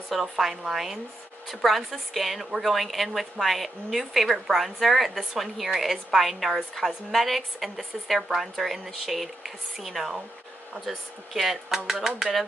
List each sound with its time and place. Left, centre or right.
0.1 s a woman's voice: centre